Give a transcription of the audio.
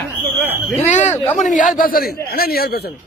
இது கம்மு, நீங்க யாரும் பேசாதீங்க அண்ணா, நீ யாரும் பேசாதீங்க.